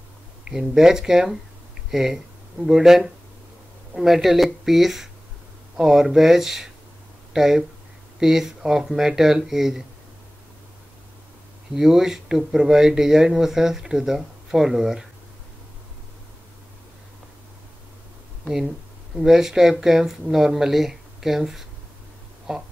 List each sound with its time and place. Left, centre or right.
0.5 s speech: centre
11.7 s speech: centre
19.1 s speech: centre